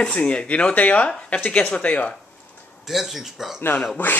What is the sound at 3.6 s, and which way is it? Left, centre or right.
Speech, left.